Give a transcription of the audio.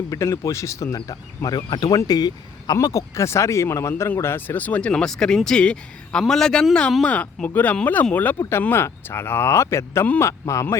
బిడ్డల్ని పోషిస్తుందంట. మరి అటువంటి అమ్మకొక్కసారి మనమందరం కూడా శిరస్సు వంచి నమస్కరించి, అమ్మలగన్న అమ్మ, ముగ్గురు అమ్మల మూలపుటమ్మ, చాలా పెద్దమ్మ మా అమ్మ.